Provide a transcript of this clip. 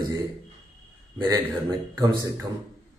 बजे मेरे घर में कम से कम।